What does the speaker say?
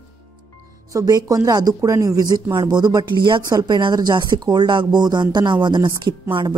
So ಬೇಕು ಅಂದರೆ ಅದು ಕೂಡ ನೀವು ವಿಸಿಟ್ ಮಾಡ್ಬೋದು. ಬಟ್ ಲಿಯಾಗ್ ಸ್ವಲ್ಪ ಏನಾದರೂ ಜಾಸ್ತಿ ಕೋಲ್ಡ್ ಆಗಬಹುದು ಅಂತ ನಾವು ಅದನ್ನು ಸ್ಕಿಪ್ ಮಾಡಿಬಿಟ್ವಿ.